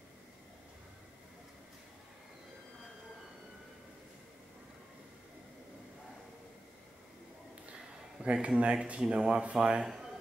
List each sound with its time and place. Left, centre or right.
8.2 s speech: right